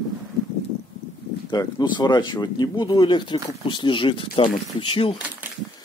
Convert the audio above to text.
Так, ну сворачивать не буду электрику, пусть лежит. Там отключил.